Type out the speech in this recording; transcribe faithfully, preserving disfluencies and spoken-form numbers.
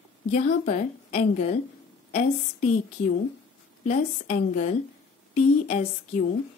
यहाँ पर angle S T Q plus angle T S Q।